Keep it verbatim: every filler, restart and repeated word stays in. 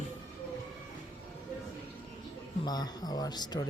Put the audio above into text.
মা আবার স্টোরি।